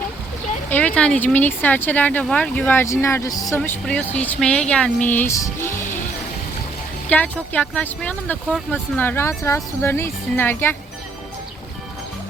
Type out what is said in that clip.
Evet anneciğim, minik serçeler de var. Güvercinler de susamış, buraya su içmeye gelmiş. Gel, çok yaklaşmayalım da korkmasınlar. Rahat rahat sularını içsinler. Gel.